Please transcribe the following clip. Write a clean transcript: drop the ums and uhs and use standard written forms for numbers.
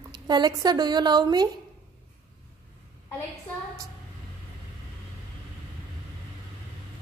Alexa, do you love me? Alexa.